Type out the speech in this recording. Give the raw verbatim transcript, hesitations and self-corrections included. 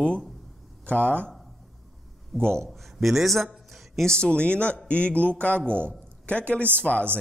Glucagon. Beleza? Insulina e glucagon. O que é que eles fazem?